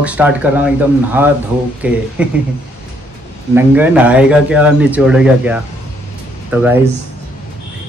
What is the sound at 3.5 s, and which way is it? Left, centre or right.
Speech, centre.